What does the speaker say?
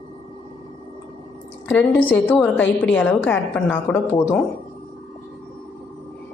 ரெண்டும் சேர்த்து ஒரு கைப்பிடி அளவுக்கு ஆட் பண்ணால் கூட போதும்.